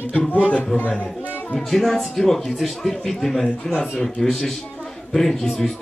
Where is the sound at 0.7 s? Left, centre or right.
Left.